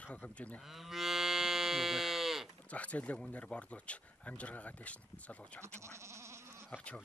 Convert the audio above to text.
Тодорхой хэмжээний юугаар зах зээлийн үнээр борлуулж амжиргаагаа дээш нь залгуулж авч байгаа. Авч явж.